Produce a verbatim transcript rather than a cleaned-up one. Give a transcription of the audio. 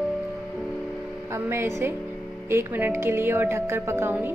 अब मैं इसे एक मिनट के लिए और ढककर पकाऊंगी।